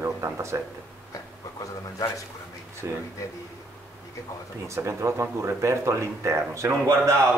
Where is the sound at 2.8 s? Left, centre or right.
Right.